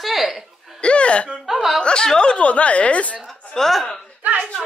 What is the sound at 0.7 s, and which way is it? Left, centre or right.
Speech, left.